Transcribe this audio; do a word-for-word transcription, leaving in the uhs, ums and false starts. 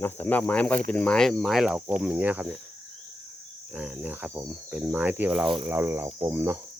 เนาะสำหรับไม้มันก็จะเป็นไม้ไม้เหลากลมอย่างเงี้ยครับเนี่ย อ่าเนี่ยครับผมเป็นไม้ที่เราเราเหลากลมเนาะ